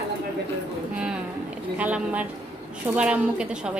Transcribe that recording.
খালাম্মার শোভার আম্মুকে তো সবাই।